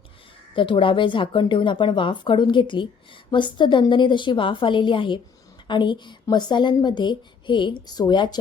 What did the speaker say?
तर थोडा वेळ झाकण ठेवून आपण वाफ काढून घेतली. मस्त दणदणीत अशी वाफ आलेली आहे आणि मसाल्यांमध्ये हे सोया.